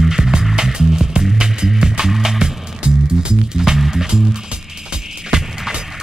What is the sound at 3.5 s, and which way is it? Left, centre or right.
Music, centre.